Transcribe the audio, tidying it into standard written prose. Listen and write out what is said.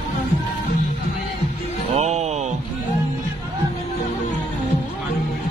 Oh.